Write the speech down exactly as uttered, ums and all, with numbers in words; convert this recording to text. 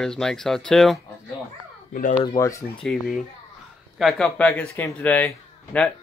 There's Mike saw too. How's it going? My daughter's watching T V. Got a couple packets came today. Not.